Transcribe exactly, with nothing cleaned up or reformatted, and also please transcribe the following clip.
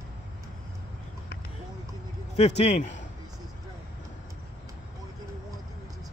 fifteen.